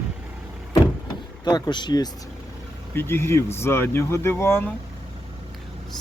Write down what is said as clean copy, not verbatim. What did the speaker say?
Також є підігрів заднього дивану.